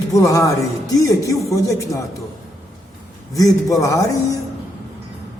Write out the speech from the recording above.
Болгарії ті, які входять в НАТО. Від Болгарії.